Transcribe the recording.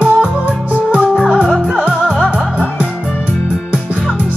어쩌다가.